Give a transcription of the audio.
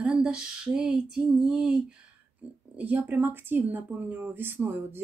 Карандашей, теней. Я прям активно, помню, весной вот.